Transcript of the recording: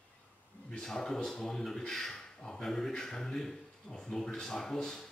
Visakha was born in a very rich family of noble disciples.